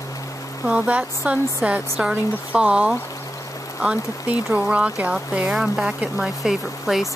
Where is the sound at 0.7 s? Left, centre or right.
Centre.